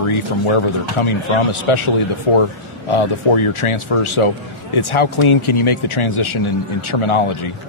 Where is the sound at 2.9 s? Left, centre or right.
Left.